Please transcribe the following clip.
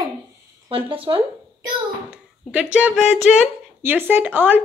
1 plus 1? 2. Good job, Virgin. You said all.